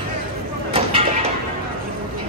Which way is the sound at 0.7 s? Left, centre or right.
Centre.